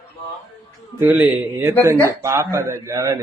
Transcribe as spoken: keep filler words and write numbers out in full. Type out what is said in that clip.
ತುಲಿ ಏತೊಂಜಿ ಪಾಪದ ಜವನೆ.